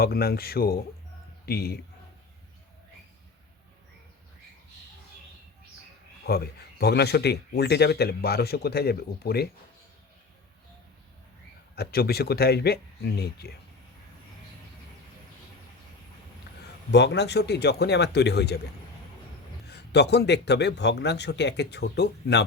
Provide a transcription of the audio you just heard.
ভগ্নাংশটি হবে, ভগ্নাংশটি উল্টে যাবে, তাহলে 1200 কোথায় যাবে? উপরে, আর 2400 কোথায় আসবে? নিচে। ভগ্নাংশটি যখনই আমার তৈরি হয়ে যাবে তখন দেখতে হবে ভগ্নাংশটি একে ছোট না।